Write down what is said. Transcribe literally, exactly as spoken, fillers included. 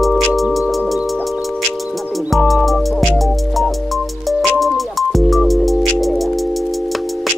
Look at that miserable duck. Nothing but a bag of bones and feathers. Truly a picture of despair.